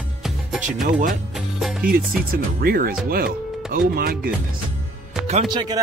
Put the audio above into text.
But you know what? Heated seats in the rear as well. Oh my goodness. Come check it out.